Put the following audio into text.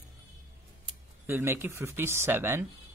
We'll make it 57.